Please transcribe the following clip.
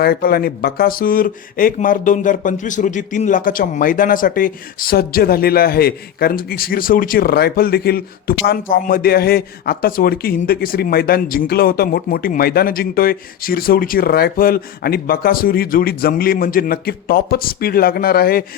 Rifle आणि बकासूर 1 मार्च 2025 रोजी 3 लाखाच्या मैदानासाठी सज्ज झालेला आहे. कारण की शिरसवडीची रायफल देखील तुफान फॉर्ममध्ये आहे. आताच वडकी हिंदकेसरी मैदान जिंकलं होतं, मोठमोठी मैदानं जिंकतोय. शिरसवडीची रायफल आणि बकासूर ही जोडी जमली म्हणजे नक्की टॉपच स्पीड लागणार आहे.